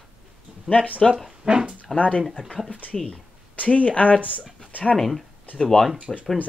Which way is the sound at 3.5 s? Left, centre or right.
Left.